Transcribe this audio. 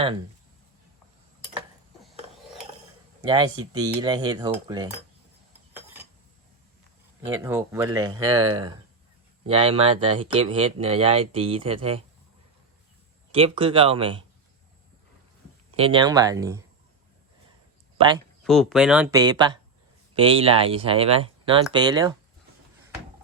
น ยายสิตีและเฮ็ดหกเลย เฮ็ดหกเบิดเลย เออ ยายมาแต่เก็บเห็ดเนี่ย ยายตีแท้ๆ เก็บคือเก่าแหม เฮ็ดหยังบาดนี้ ไป ผู้ไปนอนเปปะ เปอีหล่าอยู่ไส ไป นอนเปเร็ว